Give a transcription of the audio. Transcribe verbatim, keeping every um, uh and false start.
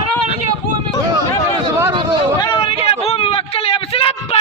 ಬಡವರಿಗೆ ಭೂಮಿ ಬಡವರಿಗೆ ಭೂಮಿ ಒಕ್ಕಲು ಎಬ್ಸಿಲಪ್ಪ.